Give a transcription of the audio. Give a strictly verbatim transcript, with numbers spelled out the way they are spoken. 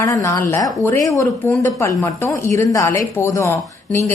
நாள்ல ஒரே ஒரு பூண்டு பல் மட்டும் இருந்தாலே போதும். நீங்க.